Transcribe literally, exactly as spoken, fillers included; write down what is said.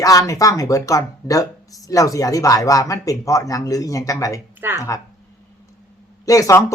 อ่านให้ฟังให้เบิดก่อนเด้อแล้วสิอธิบายว่ามันเป็นเพราะหยังหรืออีหยังจังใด จ้ะ นะครับ เลขสอง